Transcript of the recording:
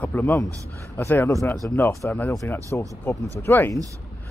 Couple of months. I say I don't think that's enough, and I don't think that solves the problem for trains.